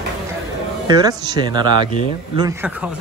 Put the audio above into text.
E ora si cena, raghi. L'unica cosa.